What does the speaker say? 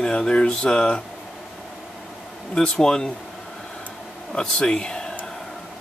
There's this one, let's see.